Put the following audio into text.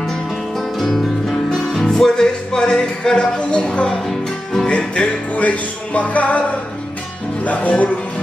Fue despareja la puja entre el cura y su majada, la voluntad.